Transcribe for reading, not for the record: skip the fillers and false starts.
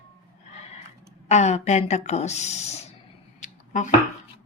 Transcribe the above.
Pentacles. Okay.